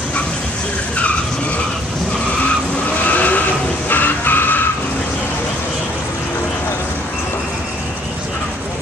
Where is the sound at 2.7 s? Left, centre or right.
Left.